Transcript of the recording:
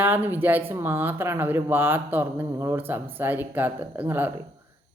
എന്ന് വിചാരിച്ച് മാത്രമാണ് അവർ വാ തുറന്ന് നിങ്ങളോട് സംസാരിക്കാത്തത്. നിങ്ങളറിയും.